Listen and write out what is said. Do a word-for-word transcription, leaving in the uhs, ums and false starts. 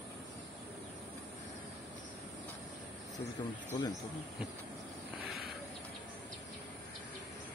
So kann man nicht wollen, oder?